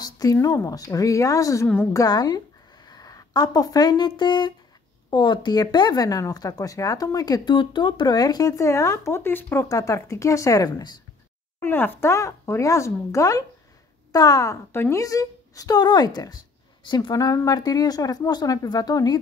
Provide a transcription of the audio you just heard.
Αστυνόμος Ριάζ Μουγκάλ αποφαίνεται ότι επέβαιναν 800 άτομα και τούτο προέρχεται από τις προκαταρκτικές έρευνες. Όλα αυτά ο Ριάζ Μουγκάλ τα τονίζει στο Reuters. Σύμφωνα με μαρτυρίες, ο αριθμός των επιβατών